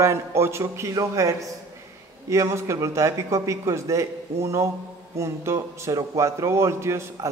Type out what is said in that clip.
En 8 kHz y vemos que el voltaje pico a pico es de 1.04 voltios.